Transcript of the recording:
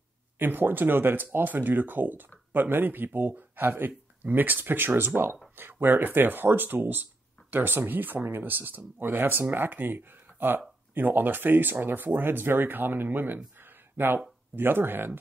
Important to know that it's often due to cold, but many people have a mixed picture as well, where if they have hard stools, there's some heat forming in the system, or they have some acne, on their face or on their foreheads, very common in women. Now, the other hand,